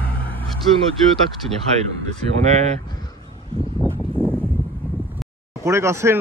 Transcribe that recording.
普通の住宅地に入るんですよね。これが線